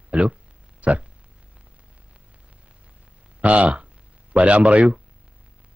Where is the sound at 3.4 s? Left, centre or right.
Right.